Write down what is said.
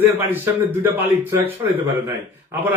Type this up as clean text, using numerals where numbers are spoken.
বাড়ির সামনে দুইটা বালির ট্রাক সরাইতে পারে নাই, আবার।